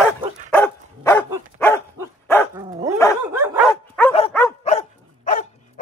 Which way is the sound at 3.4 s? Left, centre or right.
Centre.